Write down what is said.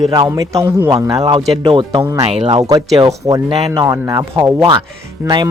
เราไม่ต้องห่วงนะ เราจะโดดตรงไหนเราก็เจอคนแน่นอนนะ เพราะว่าใน